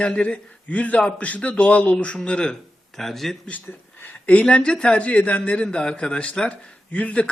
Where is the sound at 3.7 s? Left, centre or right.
Left.